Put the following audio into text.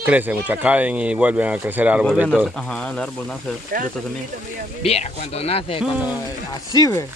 Crece, muchas caen y vuelven a crecer árboles y todo. Ajá, el árbol nace de esta semilla. Viera cuando nace, cuando así ve.